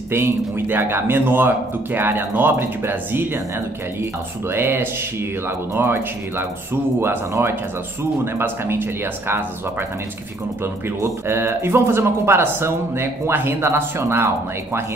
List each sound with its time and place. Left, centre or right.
0.1 s speech: right
11.2 s speech: right